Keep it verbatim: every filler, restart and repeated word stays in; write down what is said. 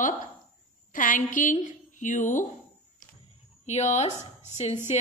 Thanking you. Yours sincerely.